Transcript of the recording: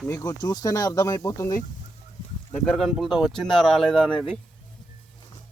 మీకు చూస్తేనే అర్థమైపోతుంది దగ్గర కనుపులతో వచ్చిందా రాలేదా అనేది.